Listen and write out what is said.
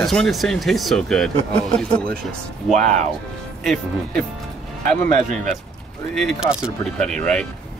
This one is saying tastes so good. Oh, he's delicious. Wow. If I'm imagining that's, it costed a pretty penny, right?